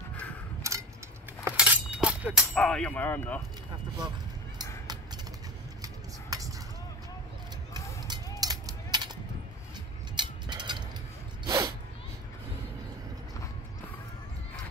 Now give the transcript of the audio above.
Oh, you got my arm though. After above.